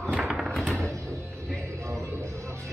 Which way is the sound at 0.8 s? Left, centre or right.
Right.